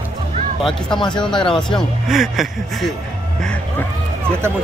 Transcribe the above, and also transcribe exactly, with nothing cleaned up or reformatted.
Aquí estamos haciendo una grabación. Sí. Sí, este